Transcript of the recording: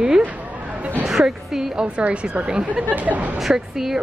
Trixie, oh sorry, she's working. Trixie.